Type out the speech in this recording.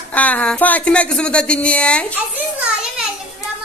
Aha. Fatimə qızımı da dinləyək. Əziz Lalə müəllim,